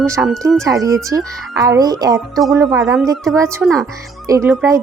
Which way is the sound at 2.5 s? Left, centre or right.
Right.